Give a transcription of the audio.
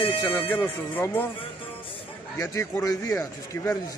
Ξαναβγαίνω στον δρόμο γιατί η κοροϊδία της κυβέρνησης.